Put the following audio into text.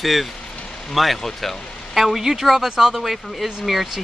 This is my hotel. And you drove us all the way from Izmir to